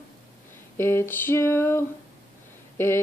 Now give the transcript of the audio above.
It's you.